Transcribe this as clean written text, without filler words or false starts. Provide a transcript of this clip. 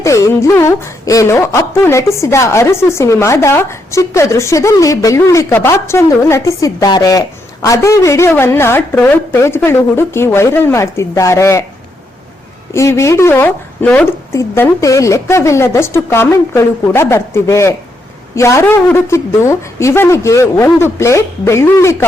ಇಂದಲೂ ಏನೋ ಅಪ್ಪು ನಟಿಸಿದ ಅರಸು ಸಿನಿಮಾದ ಚಿಕ್ಕ ದೃಶ್ಯದಲ್ಲಿ ಬೆಳ್ಳುಳ್ಳಿ ಕಬಾಬ್ ಚಂದ್ರು ನಟಿಸಿದ್ದಾರೆ. ಅದೇ ವಿಡಿಯೋವನ್ನ ಟ್ರೋಲ್ ಪೇಜ್ಗಳು ಹುಡುಕಿ ವೈರಲ್ ಮಾಡ್ತಿದ್ದಾರೆ. ಈ ವಿಡಿಯೋ ನೋಡುತ್ತಿದ್ದಂತೆ ಲೆಕ್ಕವಿಲ್ಲದಷ್ಟು ಕಾಮೆಂಟ್ಗಳು ಕೂಡ ಬರ್ತಿವೆ. ಯಾರೋ ಹುಡುಕಿದ್ದು ಇವನಿಗೆ ಒಂದು ಪ್ಲೇಟ್ ಬೆಳ್ಳುಳ್ಳಿ.